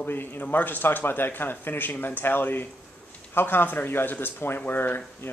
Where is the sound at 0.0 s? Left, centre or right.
Left.